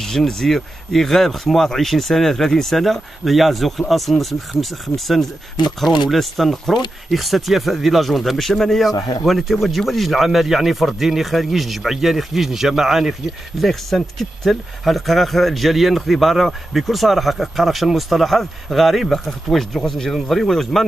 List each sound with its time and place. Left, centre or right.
0.0 s speech: centre
8.9 s a man's voice: left
9.2 s speech: centre